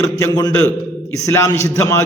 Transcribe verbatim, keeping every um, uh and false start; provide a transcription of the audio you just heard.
കൃത്യം കൊണ്ട് ഇസ്ലാം നിഷിദ്ധമാ.